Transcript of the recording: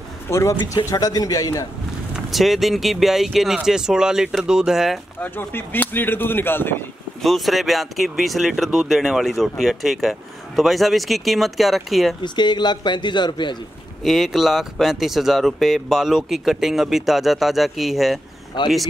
और वह अभी छठा दिन ब्याई ना। 6 दिन की ब्याई के नीचे 16 लीटर दूध है। और झोटी 20 लीटर दूध निकाल देगी जी। दूसरे ब्यांत की 20 लीटर दूध देने वाली झोटी है। ठीक है, तो भाई साहब इसकी कीमत क्या रखी है? इसके 1,35,000 रुपये हैं जी। 1,35,000 रुपये। बालों की कटिंग अभी ताज़ा ताज़ा की है। आज।